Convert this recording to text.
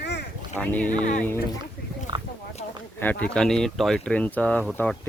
आणि ह्या ठिकाणी टॉय ट्रेनचा होता वाटते.